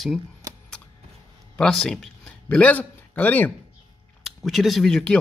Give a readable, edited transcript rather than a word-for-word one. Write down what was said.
Assim para sempre. Beleza? Galerinha, curtiram esse vídeo aqui, ó.